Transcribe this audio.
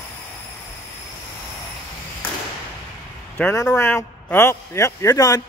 Turn it around. Oh, yep, you're done.